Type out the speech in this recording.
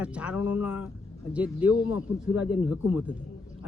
ચારણોના જે દેવોમાં પૃથ્વીરાજાની હકુમત હતી.